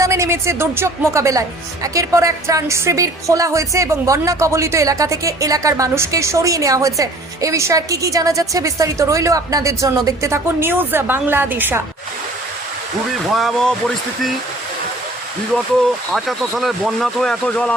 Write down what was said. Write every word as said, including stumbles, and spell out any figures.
নেমেছে দুর্যোগ মোকাবেলায়। একের পর এক ত্রাণ শিবির খোলা হয়েছে এবং বন্যা কবলিত এলাকা থেকে এলাকার মানুষকে সরিয়ে নেওয়া হয়েছে। এ বিষয়ে কি কি জানা যাচ্ছে, বিস্তারিত রইল আপনাদের জন্য। দেখতে থাকুন নিউজ বাংলা দিশা। খুবই ভয়াবহ পরিস্থিতি। বিগত আটাত্তর সালের বন্যা তো এত জল।